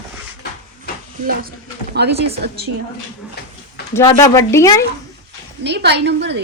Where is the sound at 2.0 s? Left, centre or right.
Right.